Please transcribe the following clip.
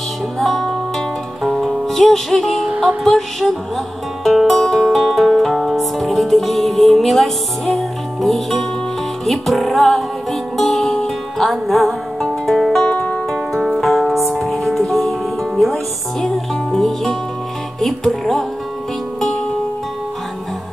Ежели обожжена, справедливее, милосерднее и праведней она. Справедливее, милосерднее и праведней она.